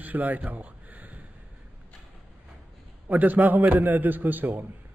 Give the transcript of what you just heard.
Vielleicht auch. Und das machen wir dann in der Diskussion.